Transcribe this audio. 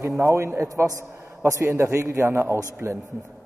Genau in etwas, was wir in der Regel gerne ausblenden.